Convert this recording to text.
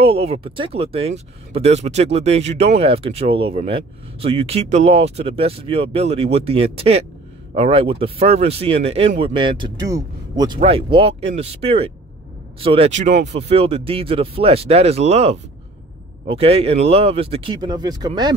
Over particular things, but there's particular things you don't have control over, man. So you keep the laws to the best of your ability with the intent, all right, with the fervency in the inward man to do what's right. Walk in the spirit so that you don't fulfill the deeds of the flesh. That is love, okay? And love is the keeping of his commandments.